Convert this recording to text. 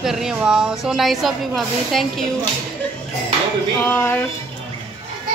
कर रही है। वाह, so nice of you भाभी, thank you. और।